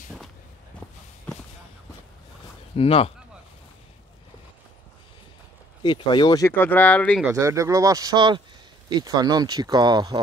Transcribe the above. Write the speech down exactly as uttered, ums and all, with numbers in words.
Na. Itt van Józsika Darling az ördöglovassal, itt van Nomcsika.